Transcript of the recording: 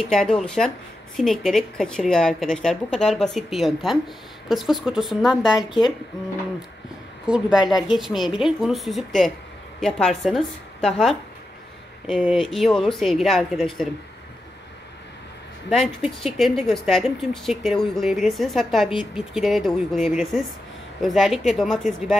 Çiçeklerde oluşan sinekleri kaçırıyor arkadaşlar. Bu kadar basit bir yöntem. Fısfıs kutusundan belki pul biberler geçmeyebilir. Bunu süzüp de yaparsanız daha iyi olur sevgili arkadaşlarım. Ben küpe çiçeklerimi de gösterdim. Tüm çiçeklere uygulayabilirsiniz. Hatta bitkilere de uygulayabilirsiniz. Özellikle domates, biber.